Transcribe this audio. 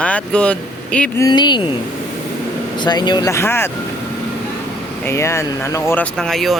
At good evening sa inyong lahat. Ayan, anong oras na ngayon?